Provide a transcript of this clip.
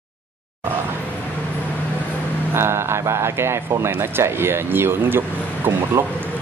Cái iPhone này nó chạy nhiều ứng dụng cùng một lúc.